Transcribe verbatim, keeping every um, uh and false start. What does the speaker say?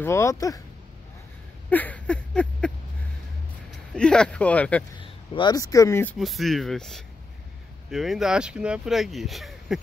Volta. E agora? Vários caminhos possíveis. Eu ainda acho que não é por aqui.